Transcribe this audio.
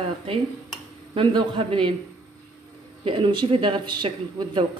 باقي ما مذوقها بنين، لأنه ماشي فايده غير في الشكل والذوق.